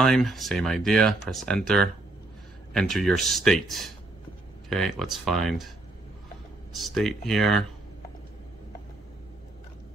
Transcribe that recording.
Same idea, press enter, enter your state. Okay, let's find state here.